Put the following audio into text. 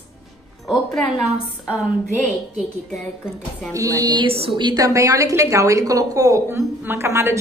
Ou pra nós ver o que que tá acontecendo lá dentro. Isso, e também olha que legal, ele colocou uma camada de